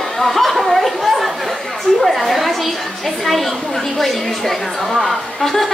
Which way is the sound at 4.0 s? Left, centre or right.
Centre.